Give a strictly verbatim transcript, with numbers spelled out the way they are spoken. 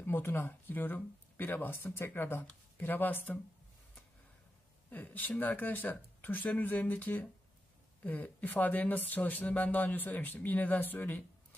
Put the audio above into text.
Moduna giriyorum. bire bastım. Tekrardan bire bastım. E, şimdi arkadaşlar, tuşların üzerindeki e, ifadelerin nasıl çalıştığını ben daha önce söylemiştim. Yineden söyleyeyim.